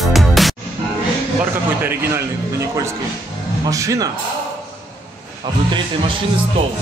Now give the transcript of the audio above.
Бар какой-то оригинальный на Никольской. Машина, а внутри этой машины стол.